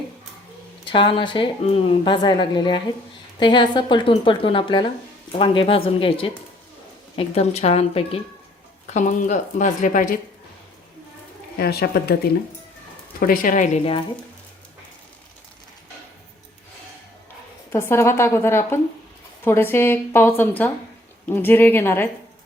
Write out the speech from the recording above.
छान असे भाजायला लागलेले आहेत. तर हे असं पलटून पलटून आपल्याला वांगे भाजून घ्यायचे. एकदम छानपैकी खमंग भाजले पाहिजेत. हे अशा पद्धतीनं थोडेसे राहिलेले आहेत. तर सर्वात अगोदर आपण थोडेसे एक पाव चमचा जिरे घेणार आहेत.